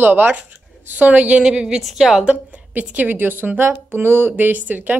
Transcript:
Var. Sonra yeni bir bitki aldım. Bitki videosunda bunu değiştirirken.